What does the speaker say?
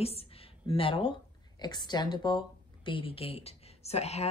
Metal extendable baby gate. So it has